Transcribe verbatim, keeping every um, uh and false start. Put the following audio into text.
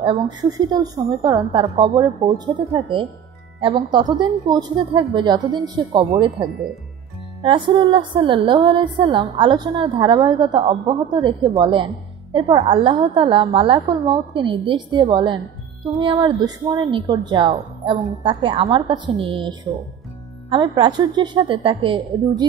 এবং সুশীতল সমীকরণ তার কবরে পৌঁছাতে থাকে এবং ততদিন পৌঁছাতে থাকবে যতদিন সে কবরে থাকবে। রাসূলুল্লাহ সাল্লাল্লাহু আলাইহি সাল্লাম আলোচনার ধারাবাহিকতা অব্যাহত রেখে বলেন, এরপর আল্লাহ তাআলা মালাকুল মউতকে নির্দেশ দিয়ে বলেন, তুমি আমার দুশমনের নিকট যাও এবং তাকে আমার কাছে নিয়ে এসো, আমি প্রাচুর্যের সাথে তাকে রুজি।